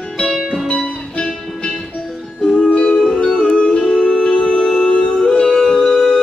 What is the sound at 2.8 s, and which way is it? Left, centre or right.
Music, left.